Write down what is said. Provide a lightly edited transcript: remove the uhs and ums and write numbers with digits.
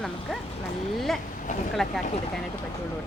നമുക്ക് നല്ല പൂക്കളൊക്കെ ആക്കി എടുക്കാനായിട്ട് പറ്റുള്ളൂ.